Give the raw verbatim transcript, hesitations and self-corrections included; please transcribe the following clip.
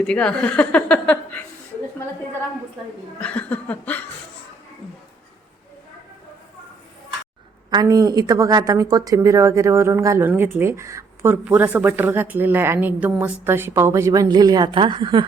होती का? मला ते जरा आंबूस लागली. आणि इथं बघा, आता मी कोथिंबीर वगैरे वरून घालून घेतली. भरपूर असं बटर घातलेलं आहे आणि एकदम मस्त अशी पावभाजी बनलेली आहे आता.